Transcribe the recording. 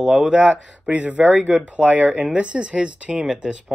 Below that, but he's a very good player, and this is his team at this point.